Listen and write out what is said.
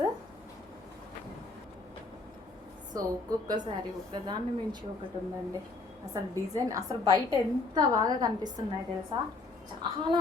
So ఒక్కొక్క శారీ ఒక్కదాన్ని మించి ఒకటి ఉందండి. అసలు డిజైన్ అసలు బయట ఎంత బాగా కనిపిస్తున్నాయి తెలుసా, చాలా.